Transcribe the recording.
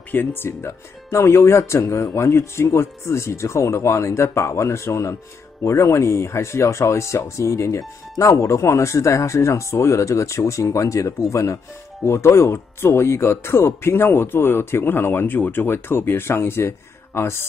偏紧的。那么由于它整个玩具经过自洗之后的话呢，你在把玩的时候呢，我认为你还是要稍微小心一点点。那我的话呢，是在它身上所有的这个球形关节的部分呢，我都有做一个平常我做铁工厂的玩具，我就会特别上一些。